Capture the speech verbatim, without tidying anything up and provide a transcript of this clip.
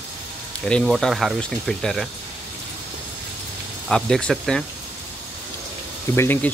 Rain water harvesting filter है। आप देख सकते हैं कि बिल्डिंग की।